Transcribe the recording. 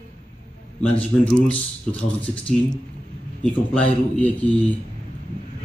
Management Rules 2016, ngi comply ruh ïa ki.